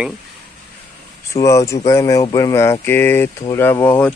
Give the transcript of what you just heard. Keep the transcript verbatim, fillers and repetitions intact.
सुबह हो चुका है, मैं ऊपर में आके थोड़ा बहुत।